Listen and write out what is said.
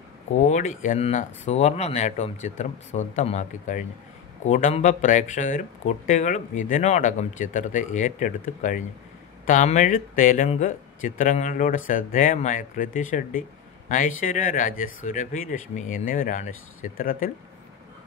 കോടി എന്ന സുവർണ നേട്ടവും ചിത്രം സ്വന്തമാക്കി കഴിഞ്ഞു. കുടുംബ പ്രേക്ഷകരും കുട്ടികളും ഇതിനോടകം ചിത്രത്തെ ഏറ്റെടുത്തു കഴിഞ്ഞു. തമിഴ്, തെലുങ്ക് ചിത്രങ്ങളിലൂടെ ശ്രദ്ധേയമായ കൃതി ഷെട്ടി, ഐശ്വര്യ രാജേഷ്, സുരഭി ലക്ഷ്മി എന്നിവരാണ് ചിത്രത്തിൽ.